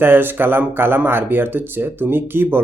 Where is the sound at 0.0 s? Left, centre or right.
Right.